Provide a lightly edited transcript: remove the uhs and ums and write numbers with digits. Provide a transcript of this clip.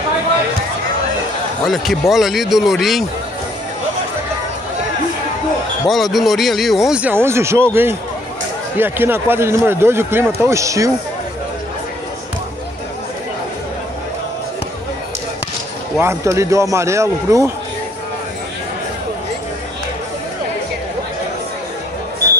Olha que bola ali do Lourim. Bola do Lourim ali, 11-11 o jogo, hein? E aqui na quadra de número 2 o clima tá hostil. O árbitro ali deu amarelo pro...